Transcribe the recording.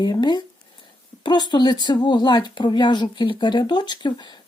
Просто лицеву гладь пров'яжу кілька рядочків.